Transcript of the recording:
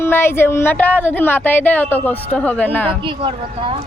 নাই যে উন্নাটা যদি মাথায় দেয় অত কষ্ট হবে না। কি করবো তা?